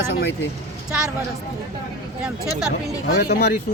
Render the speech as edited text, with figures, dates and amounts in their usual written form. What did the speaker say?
સમયથી? 4 વર્ષથી એમ છેતરપિંડી કરીને. હવે તમારી શું?